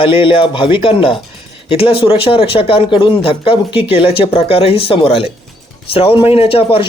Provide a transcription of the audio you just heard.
आलेल्या भाविकांना इथल्या सुरक्षा रक्षकांकडून धक्काबुक्की केल्याचे प्रकारही समोर आले. श्रावण महिन्याच्या.